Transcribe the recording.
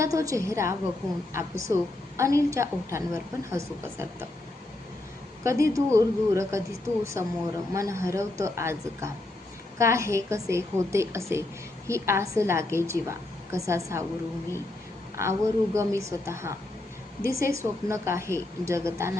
तो चेहरा बघून आपसूक अनिलच्या ओठांवर पण हसू पसरतं. कधी दूर दूर कधी तू समोर मन हरवतं आज का? का हे कसे होते असे ही आस लागे जीवा. कसा सावरू मी आवरू गं मी स्वतः. दिसे स्वप्न का हे जगताना.